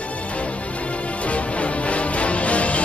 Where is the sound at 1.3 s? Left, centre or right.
Left.